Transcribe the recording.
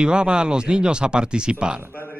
Motivaba a los niños a participar.